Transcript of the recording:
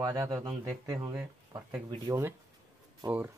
दरवाज़ा तो एकदम देखते होंगे प्रत्येक वीडियो में। और।